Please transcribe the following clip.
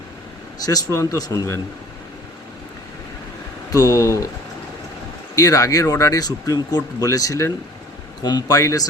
শেষ পর্যন্ত শুনবেন। তো এর আগের অর্ডারে সুপ্রিম কোর্ট বলেছিলেন কম্পাইলেশন।